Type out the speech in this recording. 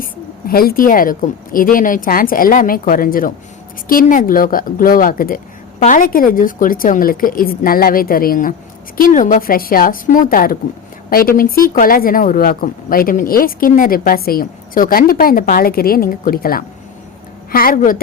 ஹெல்த்தியாக இருக்கும். இதய நோய் சான்ஸ் எல்லாமே குறைஞ்சிரும். ஸ்கின்னை க்ளோவாக்குது. பாலக்கீரை ஜூஸ் குடித்தவங்களுக்கு இது நல்லாவே தெரியுங்க. ஸ்கின் ரொம்ப ஃப்ரெஷ்ஷாக ஸ்மூத்தாக இருக்கும். வைட்டமின் சி கொலாஜனை உருவாக்கும். வைட்டமின் ஏ ஸ்கின்னை ரிப்பேர் செய்யும். ஸோ கண்டிப்பாக இந்த பாலக்கீரையை நீங்கள் குடிக்கலாம். ஹேர் க்ரோத்தை.